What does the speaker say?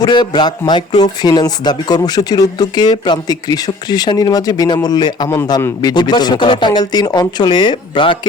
BRAC micro finance দাবি কর্মসূচির উদ্যোগে প্রান্তিক কৃষক কৃষানীর মাঝে বিনামূল্যে আমন ধান বীজ বিতরণ সকালে টাঙ্গাইল ৩ অঞ্চলে ব্রাকের।